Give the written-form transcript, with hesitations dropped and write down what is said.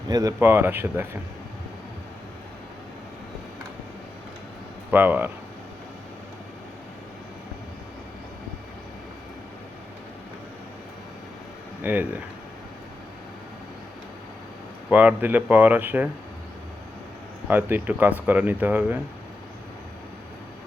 এই যে পাওয়ার আসে দেখেন, পাওয়ার। এই যে পাওয়ার দিলে পাওয়ার আসে, হয়তো একটু কাজ করে নিতে হবে।